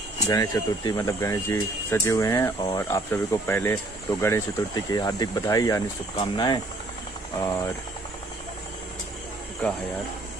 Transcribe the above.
गणेश चतुर्थी मतलब गणेश जी सजे हुए हैं। और आप सभी को पहले तो गणेश चतुर्थी की हार्दिक बधाई यानी शुभकामनाएं। और क्या है यार।